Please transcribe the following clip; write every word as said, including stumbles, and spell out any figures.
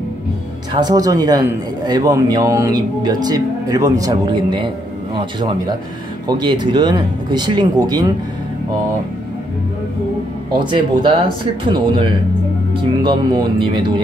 자서전이란 앨범명이 몇 집 앨범인지 잘 모르겠네. 어, 죄송합니다. 거기에 들은 그 실린 곡인 어, 어제보다 슬픈 오늘, 김건모님의 노래.